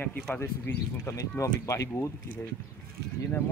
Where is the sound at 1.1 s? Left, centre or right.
Left.